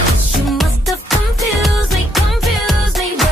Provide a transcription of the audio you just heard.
You must have confused me, confused me.